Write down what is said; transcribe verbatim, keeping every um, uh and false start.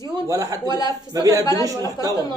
ولا حد ما ولا في صدى البلد بيقدموش ولا في قناة محتوى.